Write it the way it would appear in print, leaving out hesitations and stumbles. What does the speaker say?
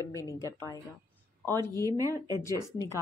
भी नहीं कर पाएगा। और ये मैं एडजस्ट निकाल।